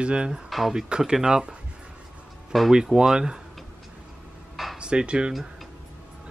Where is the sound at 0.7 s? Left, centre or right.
Centre.